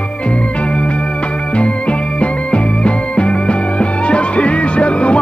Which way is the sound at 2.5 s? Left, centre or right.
Left.